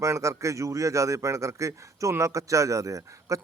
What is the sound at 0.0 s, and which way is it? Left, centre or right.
Speech, right.